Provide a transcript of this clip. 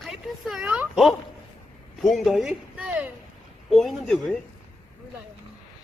가입했어요? 어? 보험 가입? 네. 어, 했는데 왜? 몰라요.